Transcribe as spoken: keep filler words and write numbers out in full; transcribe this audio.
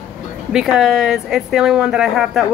because it's the only one that I have that